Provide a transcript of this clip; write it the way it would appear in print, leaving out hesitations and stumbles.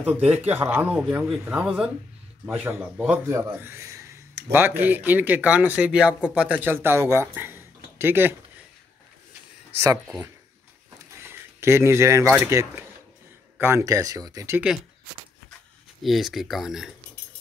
तो देख के हैरान हो गया हूँ कि इतना वजन, माशाल्लाह बहुत ज़्यादा है। बाकी इनके कानों से भी आपको पता चलता होगा, ठीक है, सबको कि New Zealand white के कान कैसे होते हैं, ठीक है। ये इसके कान है।